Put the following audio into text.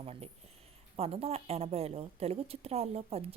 అండి. 1980లో తెలుగు చిత్రాల్లో.